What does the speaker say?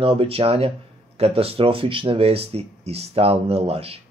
Obećanja, katastrofične vesti i stalne laži.